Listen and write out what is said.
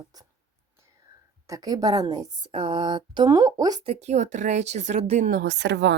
Такий баранець. Тому ось такі от речі з родинного серванту.